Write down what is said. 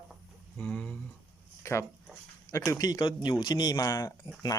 อืม ครับ ก็คือพี่ก็อยู่ที่นี่มานาน